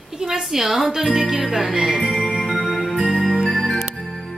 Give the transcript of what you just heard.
いきますよ。本当にできるからね。